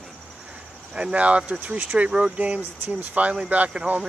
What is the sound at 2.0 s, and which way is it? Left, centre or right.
Speech, centre.